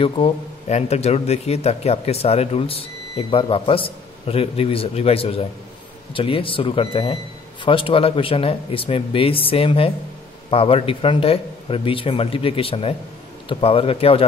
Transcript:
Video को and तक जरूर देखिए ताकि आपके सारे रूल्स एक बार वापस रिवाइज हो जाए। चलिए शुरू करते हैं। फर्स्ट वाला क्वेश्चन है, इसमें बेस सेम है, पावर डिफरेंट है और बीच में मल्टीप्लिकेशन है, तो पावर का क्या हो जाता।